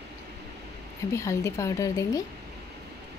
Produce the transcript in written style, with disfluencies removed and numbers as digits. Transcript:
अभी हल्दी पाउडर देंगे।